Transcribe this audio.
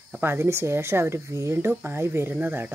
അപ്പോൾ അതിന് ശേഷം അവർ വീണ്ടും ആയി വരുന്നതാട്ടോ.